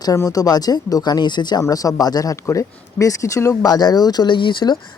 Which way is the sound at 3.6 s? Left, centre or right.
Left.